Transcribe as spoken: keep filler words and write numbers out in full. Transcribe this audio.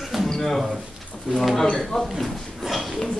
Oh no. Okay.